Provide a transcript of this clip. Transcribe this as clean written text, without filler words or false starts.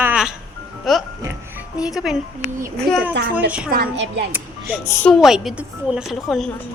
เออเนี่ยนี่ก็เป็น นี่ เครื่อง แต่จานแบบ ถ้วยชาม จานแอบใหญ่ใหญ่ สวย beautiful นะคะทุกคนมา